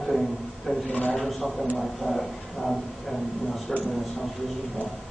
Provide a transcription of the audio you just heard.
Thing to imagine something like that, and certainly it sounds reasonable.